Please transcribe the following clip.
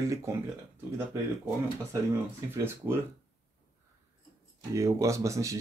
Ele come, galera. Tudo que dá pra ele, ele come. É um passarinho sem frescura. E eu gosto bastante de